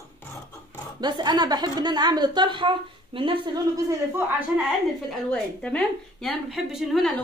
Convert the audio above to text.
بس أنا بحب ان أنا اعمل الطرحة من نفس اللون الجزء اللي فوق عشان أقلل في الألوان، تمام؟ يعني أنا ما بحبش ان هنا.